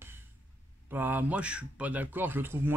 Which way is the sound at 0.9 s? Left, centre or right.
Centre.